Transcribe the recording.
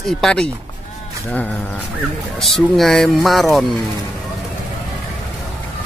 Pati. Nah, ini Sungai Maron.